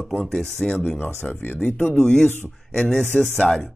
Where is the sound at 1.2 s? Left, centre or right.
Left.